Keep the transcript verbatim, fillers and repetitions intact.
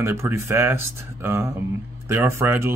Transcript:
They're pretty fast. Um, they are fragile.